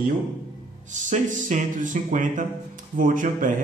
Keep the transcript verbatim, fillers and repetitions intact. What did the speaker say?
mil seiscentos e cinquenta volt ampere.